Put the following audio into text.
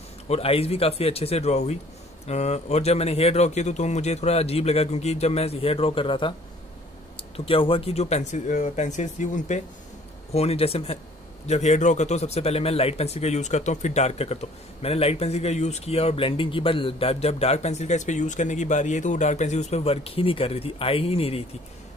और आईज़ भी काफ़ी अच्छे से ड्रॉ हुई। और जब मैंने हेयर ड्रॉ किया तो मुझे थोड़ा अजीब लगा, क्योंकि जब मैं हेयर ड्रॉ कर रहा था तो क्या हुआ कि जो पेंसिल्स थी उन पर हो नहीं। जैसे मैं जब हेयर ड्रॉ करता हूँ सबसे पहले मैं लाइट पेंसिल का यूज़ करता हूँ, फिर डार्क का करता हूँ। मैंने लाइट पेंसिल का यूज़ किया और ब्लेंडिंग की, बट जब डार्क पेंसिल का इस पर यूज़ करने की बारी है तो वो डार्क पेंसिल उस पर वर्क ही नहीं कर रही थी, आ ही नहीं रही थी।